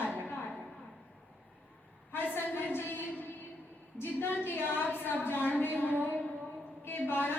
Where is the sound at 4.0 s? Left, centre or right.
Left.